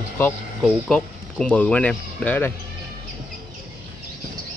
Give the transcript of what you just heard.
Cốt cụ cốt cũng bự anh em, để ở đây.